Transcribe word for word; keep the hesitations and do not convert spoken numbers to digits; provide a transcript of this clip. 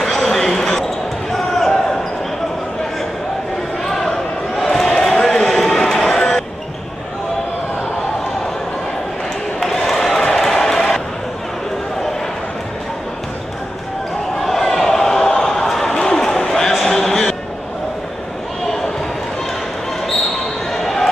Melanie.